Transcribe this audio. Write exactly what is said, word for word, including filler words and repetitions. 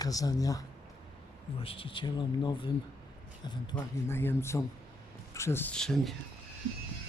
Przekazania właścicielom nowym, ewentualnie najemcom przestrzeń.